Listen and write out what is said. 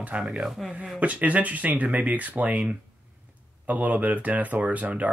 Time ago, which is interesting to maybe explain a little bit of Denethor's own dark.